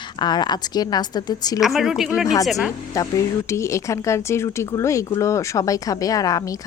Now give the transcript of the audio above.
আর আজকের নাস্তাতে ছিল ফুলকপি আমার রুটিগুলো নিচে ভাজি, না? তারপরে রুটি। এখানকার যে রুটিগুলো এগুলো সবাই খাবে আর আমি।